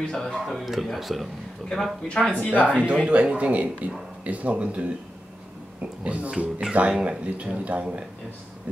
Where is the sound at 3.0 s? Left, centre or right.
Right.